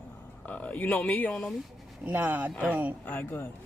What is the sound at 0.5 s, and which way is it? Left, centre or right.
Speech, left.